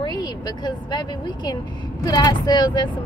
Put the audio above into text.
Read, because, baby, we can put ourselves in some